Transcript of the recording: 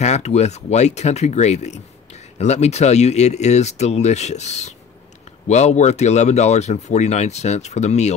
Capped with white country gravy. And let me tell you, it is delicious. Well worth the $11.49 for the meal.